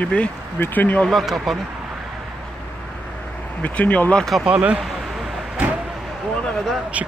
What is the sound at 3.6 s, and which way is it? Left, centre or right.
Speech, left.